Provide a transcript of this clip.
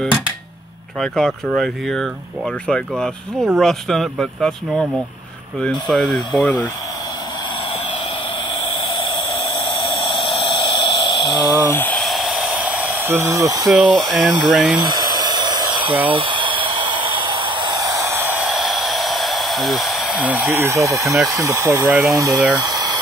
Tricocks are right here, water sight glass. There's a little rust in it, but that's normal for the inside of these boilers. This is a fill and drain valve. You just, you know, get yourself a connection to plug right onto there.